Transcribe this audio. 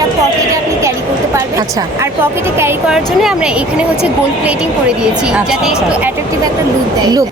পকেটে আপনি ক্যারি করতে পারবেন। আর পকেটে ক্যারি করার জন্য আমরা এখানে হচ্ছে গোল্ড প্লেটিং করে দিয়েছি, যাতে একটু অ্যাট্রাকটিভ একটা লুক দেয়। লুক।